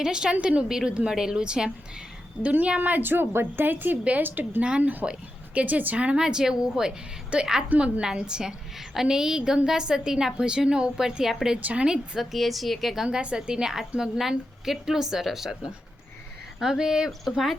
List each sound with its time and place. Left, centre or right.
0.0 s a woman's voice: centre
6.2 s a woman's voice: centre
7.7 s a woman's voice: right
8.0 s a woman's voice: centre
11.6 s a woman's voice: centre
13.1 s a woman's voice: centre